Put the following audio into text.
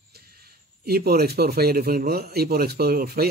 E power x power 5 define பண்ணுவோம். E power x power 5.